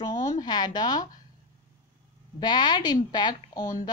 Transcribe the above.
Storm had a bad impact on the